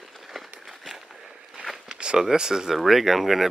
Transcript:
So this is the rig I'm going to